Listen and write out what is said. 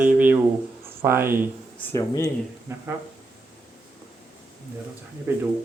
รีวิวไฟเสี่ยวมี่นะครับ เดี๋ยวเราจะให้ไปดู